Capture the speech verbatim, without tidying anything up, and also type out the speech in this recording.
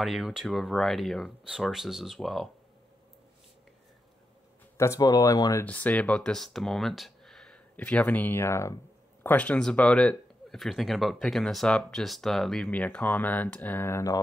Audio to a variety of sources as well. That's about all I wanted to say about this at the moment. If you have any uh, questions about it, if you're thinking about picking this up, just uh, leave me a comment and I'll